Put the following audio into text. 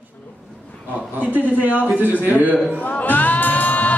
비트 주세요. 비트 주세요. 예.